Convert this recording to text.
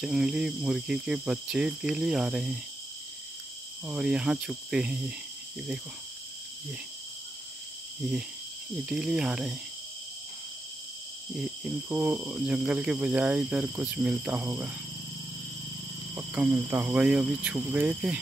जंगली मुर्गी के बच्चे डेली आ रहे हैं और यहाँ छुपते हैं। ये देखो, ये डेली आ रहे हैं। ये इनको जंगल के बजाय इधर कुछ मिलता होगा, पक्का मिलता होगा। ये अभी छुप गए थे।